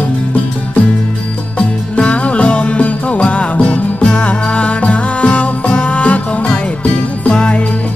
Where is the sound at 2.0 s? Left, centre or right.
Left.